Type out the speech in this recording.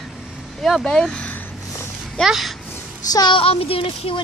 Yeah, babe. Yeah. So I'll be doing a Q&A.